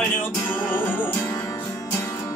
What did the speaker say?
Тут.